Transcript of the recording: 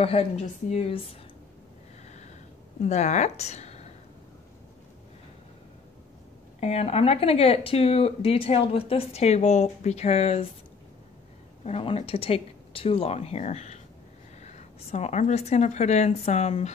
Go ahead and just use that. And I'm not going to get too detailed with this table because I don't want it to take too long here. So I'm just going to put in some